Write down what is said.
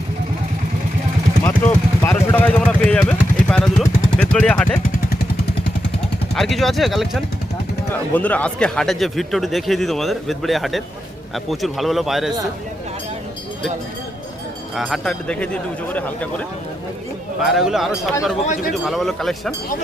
মাত্র 1200 টাকায় তোমরা পেয়ে যাবে এই পায়রা দুটো বেতবাড়িয়া হাটে। আর কিছু আছে কালেকশন? বন্ধুরা, আজকে হাটের যে ভিড়টা একটু দেখিয়ে দিই তোমাদের। বেতবাড়িয়া হাটের প্রচুর ভালো ভালো পায়রা এসছে। হাটটা একটু দেখিয়ে দিই একটু উঁচু করে হালকা করে। পায়রাগুলো আরও সব করবো, কিছু কিছু ভালো ভালো কালেকশন।